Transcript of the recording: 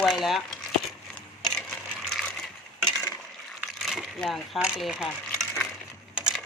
วยแล้ว อย่างคักเลยค่ะ